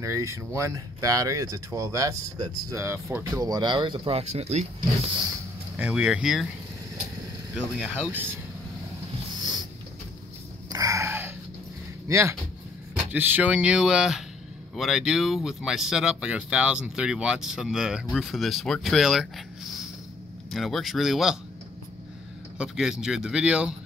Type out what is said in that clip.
Generation 1 battery. It's a 12S. That's 4 kilowatt hours approximately. And we are here building a house. Yeah, just showing you what I do with my setup. I got 1,030 watts on the roof of this work trailer, and it works really well. Hope you guys enjoyed the video.